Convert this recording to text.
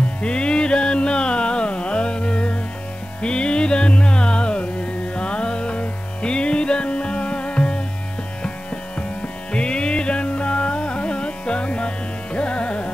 Hirana Hirana Hirana Hirana.